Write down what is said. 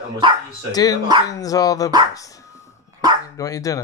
And we'll see you soon. Din Dins are the best. Do you want your dinner?